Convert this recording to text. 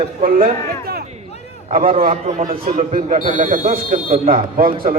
করলেন। আবারও আক্রমণে ছিল বীরঘাটের একাদশ, কিন্তু না, বল চলে।